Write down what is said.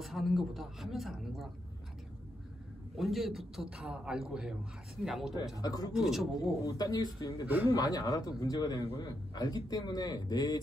하는 것보다 하면서 아는 거랑 같아요. 언제부터 다 알고 해요. 하는 게 아무것도 없잖아. 아, 그리고 부딪혀보고. 뭐 딴 얘기일 수도 있는데 너무 많이 알아도 문제가 되는 거는 알기 때문에 내.